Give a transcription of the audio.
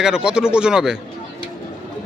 11। কতটুকু ওজন হবে?